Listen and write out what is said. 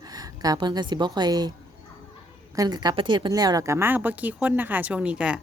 ก็เพิ่นก็สิบ่ค่อย เพิ่นก็กลับประเทศเพิ่นแล้ว แล้วก็มาบ่กี่คนนะคะ ช่วงนี้ก็